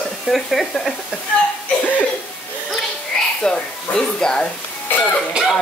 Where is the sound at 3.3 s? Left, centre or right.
Centre.